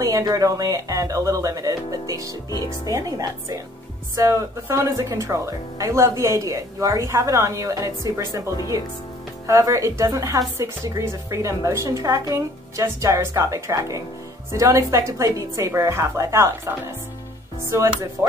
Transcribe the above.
Android only and a little limited, but they should be expanding that soon. So the phone is a controller. I love the idea. You already have it on you and it's super simple to use. However, it doesn't have 6 degrees of freedom motion tracking, just gyroscopic tracking. So don't expect to play Beat Saber or Half-Life Alyx on this. So what's it for?